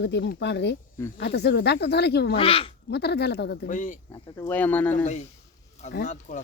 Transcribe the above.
होते पांढरे, आता सगळं दाट झालं की मला म्हातारा झाला होता तुम्ही. आता तर वयामानानं.